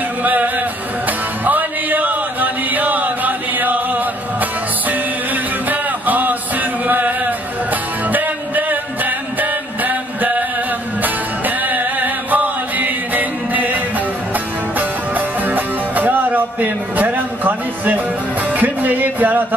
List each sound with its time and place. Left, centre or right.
0.2 s music: right